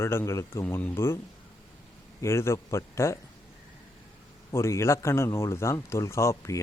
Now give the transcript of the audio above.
வருடங்களுக்கு முன்பு எழுதப்பட்ட ஒரு இலக்கண நூல்தான் தொல்காப்பியம்.